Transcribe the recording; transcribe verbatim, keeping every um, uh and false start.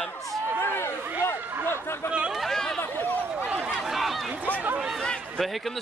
But here come the